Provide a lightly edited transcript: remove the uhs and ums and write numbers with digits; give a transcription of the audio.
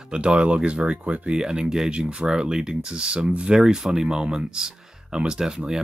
The dialogue is very quippy and engaging throughout, leading to some very funny moments, and was definitely a